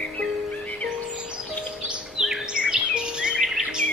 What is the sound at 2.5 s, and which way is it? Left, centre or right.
Bird vocalization, centre.